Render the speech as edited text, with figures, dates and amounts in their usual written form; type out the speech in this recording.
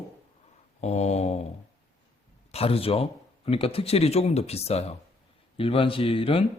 다르죠. 그러니까 특실이 조금 더 비싸요. 일반실은.